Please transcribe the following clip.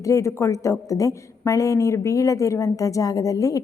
ಇದು ಕೊಳ್ತು ಹೋಗ್ತದೆ. ಮಳೆಯ ನೀರು ಬೀಳದಿರುವಂಥ ಜಾಗದಲ್ಲಿ.